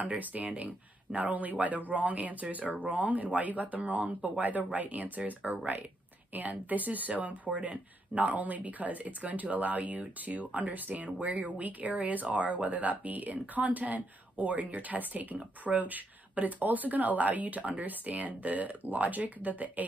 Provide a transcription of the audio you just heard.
Understanding not only why the wrong answers are wrong and why you got them wrong, but why the right answers are right. And this is so important, not only because it's going to allow you to understand where your weak areas are, whether that be in content or in your test-taking approach, but it's also going to allow you to understand the logic that the